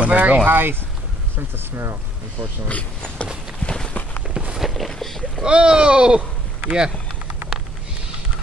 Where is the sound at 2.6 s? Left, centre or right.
Left.